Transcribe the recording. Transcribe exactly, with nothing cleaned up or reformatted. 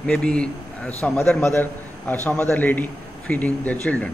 Maybe uh, some other mother or some other lady feeding their children.